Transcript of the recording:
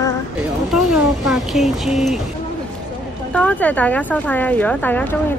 我多咗8 kg。多謝大家收睇啊！如果大家中意。